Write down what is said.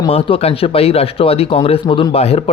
महत्वाकांक्षेपायी राष्ट्रवादी काँग्रेसमधून बाहेर.